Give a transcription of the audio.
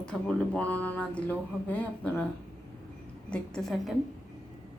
কথা বলে বর্ণনা না দিলেও হবে, আপনারা দেখতে থাকেন।